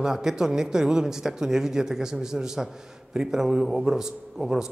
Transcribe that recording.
No a keď to niektorí hudobníci takto nevidia, tak ja si myslím, že sa pripravujú o obrovskú.